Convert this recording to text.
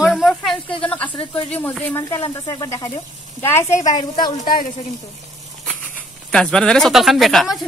মোৰ ফ্ৰেণ্ডছ কেইজনক আচৰিত কৰি দিওঁ, মোৰ যে ইমান টেলেণ্ট আছে, একবাৰ দেখাই দিওঁ। গাইছ, এই বাহিৰ দুটা উল্টা হৈ গৈছে কিন্তু। তাজবাৰ চোতালখন বেকা। মই।